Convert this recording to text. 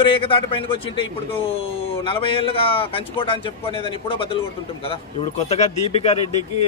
ఏకతాటి పైనకి వచ్చింటే ఇప్పుడు 40 ఏళ్ళుగా కంచుకోట అని చెప్పుకునేదని ఎప్పుడో బద్దలు కొడుతుంటాం కదా. ఇప్పుడు కొత్తగా దీపికా రెడ్డికి